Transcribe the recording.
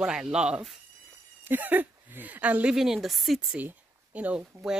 What I love. And living in the city, you know, where